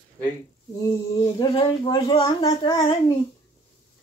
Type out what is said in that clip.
Sí. Y ellos por eso anda atrás de mí.